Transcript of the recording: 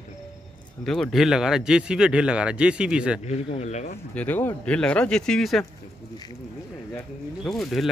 देखो ढेर लगा रहा है जेसीबी, ढेर लगा रहा है जेसीबी से। ये देखो ढेर लग रहा है जेसीबी से, देखो ढेर।